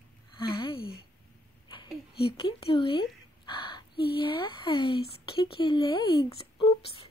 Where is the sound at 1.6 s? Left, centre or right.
Centre.